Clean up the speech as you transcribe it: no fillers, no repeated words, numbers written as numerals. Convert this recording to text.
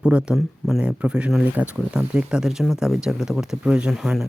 পুরাতন, মানে প্রফেশনালি কাজ করে তান্ত্রিক, তাদের জন্য তাবিজ জাগ্রত করতে প্রয়োজন হয় না।